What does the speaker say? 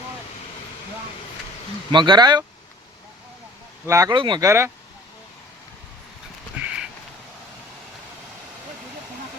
મગર આવ્યો, લાકડું મગર.